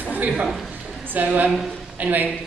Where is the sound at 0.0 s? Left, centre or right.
Right.